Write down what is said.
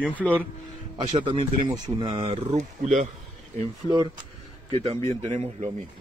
En flor, allá también tenemos una rúcula en flor, que también tenemos lo mismo.